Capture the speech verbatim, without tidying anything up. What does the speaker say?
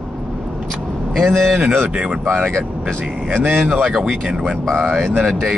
And then another day went by and I got busy. And then like a weekend went by, and then a day